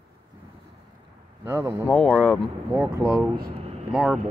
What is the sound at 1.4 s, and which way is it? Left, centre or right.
Speech, centre.